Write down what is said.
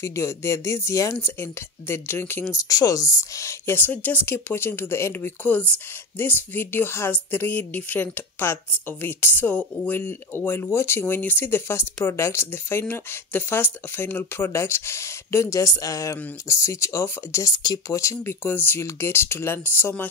Video. There are these yarns and the drinking straws. Yeah, so just keep watching to the end because this video has three different parts of it. So while watching, when you see the first product, the first final product, don't just switch off, just keep watching because you'll get to learn so much.